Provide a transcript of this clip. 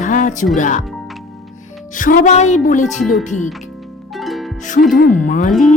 রাধাচূড়া। সবাই বলেছিল ঠিক, শুধু মালি।